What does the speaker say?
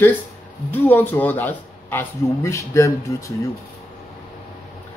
Says, "Do unto others as you wish them do to you."